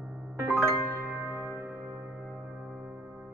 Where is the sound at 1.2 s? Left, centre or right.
Right.